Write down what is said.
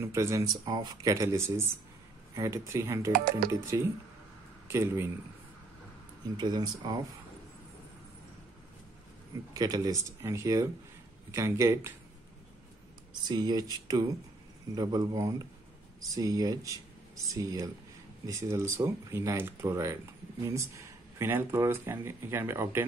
In presence of catalysis at 323 Kelvin, in presence of catalyst, and here we can get CH2 double bond CHCl. This is also vinyl chloride. Means vinyl chloride can be obtained.